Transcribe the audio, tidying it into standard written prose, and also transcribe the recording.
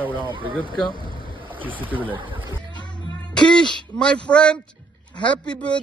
Голяма прегръдка. Честит юбилей! Kish, my friend, happy birthday.